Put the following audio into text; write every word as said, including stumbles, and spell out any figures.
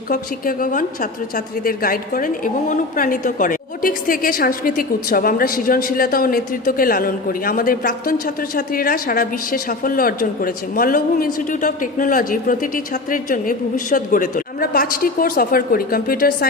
শিক্ষক শিক্ষিকাগণ ছাত্রছাত্রীদের গাইড করেন এবং অনুপ্রাণিত করেন। রোবোটিক্স থেকে সাংস্কৃতিক উৎসব, আমরা সৃজনশীলতা ও নেতৃত্বকে লালন করি। আমাদের প্রাক্তন ছাত্রছাত্রীরা সারা বিশ্বে সাফল্য অর্জন করেছে। মল্লভূম institute of technology প্রতিটি ছাত্রের জন্য ভবিষ্যৎ গড়ে তোলে। আমরা পাঁচটি কোর্স অফার করি: কম্পিউটার।